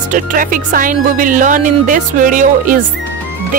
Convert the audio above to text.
Traffic sign we will learn in this video is.